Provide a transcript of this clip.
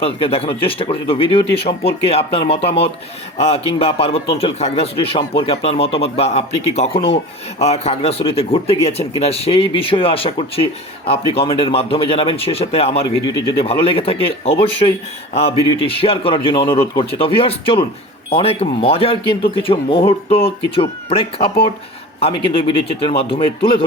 আপনাদেরকে দেখানোর চেষ্টা করছি। তো ভিডিওটি সম্পর্কে আপনার মতামত কিংবা পার্বত্য অঞ্চল খাগড়াছড়ি সম্পর্কে আপনার মতামত, বা আপনি কি কখনো খাগড়াছড়িতে ঘুরতে গিয়েছেন কিনা সেই বিষয়ে আশা করছি আপনি কমেন্টের মাধ্যমে জানাবেন। সে সাথে আমার ভিডিওটি যদি ভালো লেগে থাকে অবশ্যই ভিডিওটি শেয়ার করার জন্য অনুরোধ করছি। তো ভিউয়ার্স চলুন, অনেক মজার কিন্তু কিছু মুহূর্ত, কিছু প্রেক্ষাপট আমি কিন্তু ভিডিও চিত্রের মাধ্যমে তুলে ধরে।